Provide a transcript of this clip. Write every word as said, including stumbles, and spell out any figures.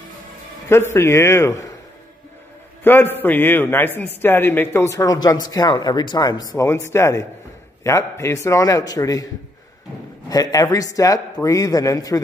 Good for you. Good for you. Nice and steady. Make those hurdle jumps count every time. Slow and steady. Yep, pace it on out, Trudy. Hit every step, breathe and in through the